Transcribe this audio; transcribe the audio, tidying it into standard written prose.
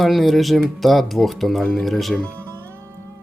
Режим та двохтональний режим.